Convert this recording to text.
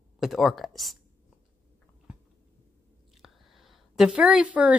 with orcas. The very first